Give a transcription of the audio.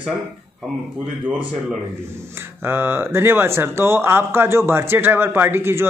हम पूरे जोर से लड़ेंगे। धन्यवाद सर। तो आपका जो भारतीय ट्राइबल पार्टी की जो